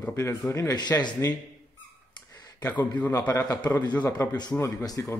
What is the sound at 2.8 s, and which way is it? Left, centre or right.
Speech, left.